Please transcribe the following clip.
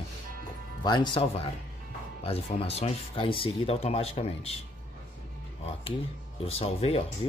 Vai em salvar. As informações ficar inseridas automaticamente. Ó, aqui eu salvei, ó, viu?